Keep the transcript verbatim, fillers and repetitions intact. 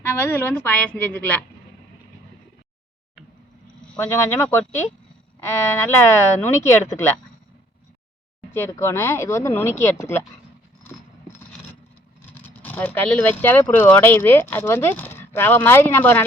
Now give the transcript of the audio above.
நம்ம வந்து இதில் வந்து பாயாசம் செஞ்சுக்கலாம். கொஞ்சம் கொஞ்சமாக கொட்டி நல்லா நுணுக்கி எடுத்துக்கலாம். எடுக்கணும். இது வந்து நுணுக்கி எடுத்துக்கலாம். ஒரு கல்லில் வச்சாவே இப்படி உடையுது. அது வந்து ரவை மாதிரி நம்ம நல்லா.